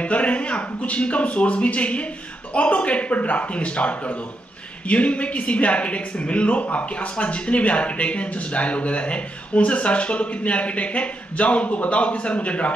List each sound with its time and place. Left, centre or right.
0.0 s a woman's voice: left